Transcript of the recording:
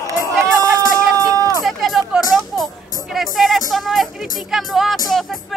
En serio, Majestic, sé que lo corrompo. Crecer esto no es criticando a otros, es